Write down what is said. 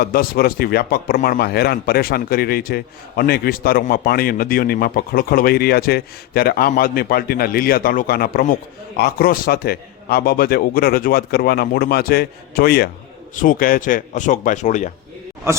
10 વર્ષથી વ્યાપક પ્રમાણમાં હેરાન પરેશાન કરી રહી છે. અનેક વિસ્તારોમાં પાણી નદીઓની માફક ખળખળ વહી રહ્યા છે, ત્યારે આમ આદમી પાર્ટીના લીલિયા તાલુકાના પ્રમુખ આક્રોશ સાથે આ બાબતે ઉગ્ર રજૂઆત કરવાના મૂડમાં છે. જોઈએ શું કહે છે અશોકભાઈ સોળિયા.